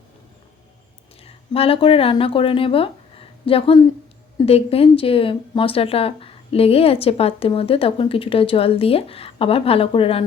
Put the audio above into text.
ভালো করে রান্না করে নেব। যখন দেখবেন যে মশলাটা লেগে যাচ্ছে পাত্রের মধ্যে, তখন কিছুটা জল দিয়ে আবার ভালো করে রান্না।